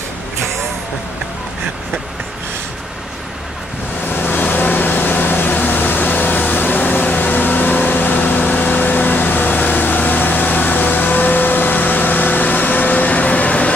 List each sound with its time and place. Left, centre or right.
4.1 s vehicle: left